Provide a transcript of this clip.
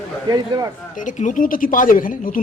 পেঁয়াজি ফ্লেভার। তো এটা কি নতুনত্ব কি পাওয়া যাবে এখানে নতুন?